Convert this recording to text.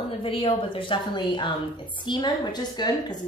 In the video, but there's definitely, it's steaming, which is good because